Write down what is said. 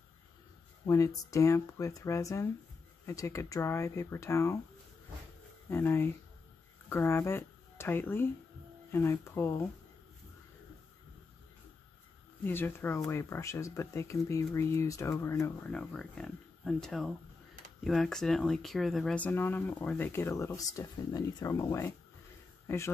When it's damp with resin, I take a dry paper towel and I grab it tightly and I pull. These are throwaway brushes, but they can be reused over and over and over again until you accidentally cure the resin on them or they get a little stiff and then you throw them away. I usually